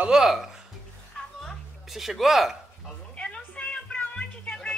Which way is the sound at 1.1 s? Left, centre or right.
Centre.